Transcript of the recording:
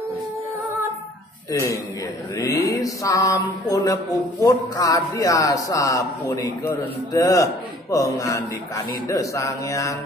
Inggih, risampun puput kadi asapunika renteh pangandikan Ida Sang Hyang